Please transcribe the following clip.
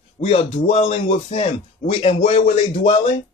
We are dwelling with him. And where were they dwelling?